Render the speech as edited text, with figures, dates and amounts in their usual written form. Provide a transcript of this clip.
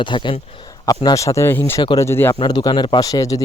থাকেন, আপনার সাথে হিংসা করে যদি আপনার দোকানের পাশে যদি।